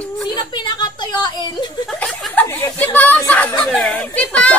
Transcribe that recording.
Sino pinakatuyoin? Si Papa! Si Papa!